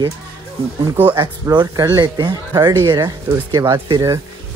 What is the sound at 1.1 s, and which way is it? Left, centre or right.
Speech, centre.